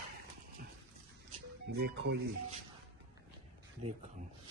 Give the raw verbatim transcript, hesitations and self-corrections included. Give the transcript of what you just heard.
دیکھو جی، دیکھو۔